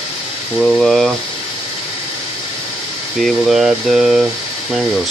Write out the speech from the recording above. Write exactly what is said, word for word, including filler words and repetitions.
we'll uh, be able to add the mangoes.